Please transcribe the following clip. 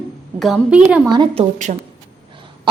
கம்பீரமான தோற்றம்.